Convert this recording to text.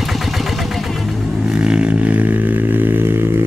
(no speech)